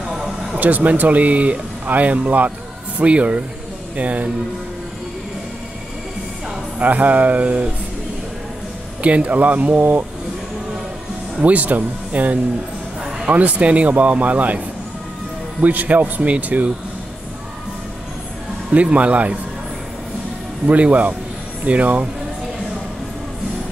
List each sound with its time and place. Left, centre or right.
0.1 s a sound: centre
0.6 s speech: right
3.0 s speech: right
6.8 s speech: right
9.0 s speech: right
11.4 s speech: right
15.6 s speech: right
18.7 s speech: right
20.6 s speech: right